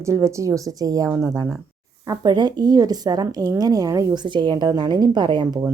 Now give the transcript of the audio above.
വെച്ച് യൂസ് ചെയ്യാവുന്നതാണ്. അപ്പോൾ ഈ ഒരു സെറം എങ്ങനെയാണ് യൂസ് ചെയ്യേണ്ടതെന്നാണ് ഇനി പറയാൻ പോകുന്നത്.